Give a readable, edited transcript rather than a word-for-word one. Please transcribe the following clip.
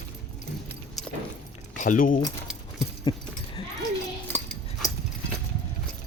Hello.